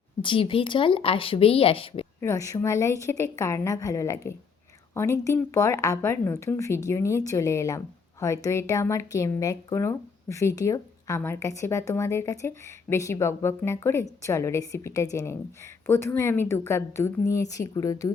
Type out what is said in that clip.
জিভে জল আসবেই আসবে। রসমালাই খেতে কার না ভালো লাগে। অনেক দিন পর আবার নতুন ভিডিও নিয়ে চলে এলাম। হয়তো এটা আমার কেমব্যাক কোনো ভিডিও আমার কাছে বা তোমাদের কাছে। বেশি বকবক না করে চলো রেসিপিটা জেনে নিই। প্রথমে আমি 2 কাপ দুধ নিয়েছি, গুঁড়ো দুধ।